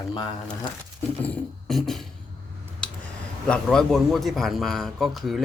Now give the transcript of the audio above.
มานะฮะ หลักร้อยบนงวดที่ผ่านมาก็คือ